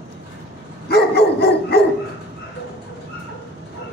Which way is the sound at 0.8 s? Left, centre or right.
Left.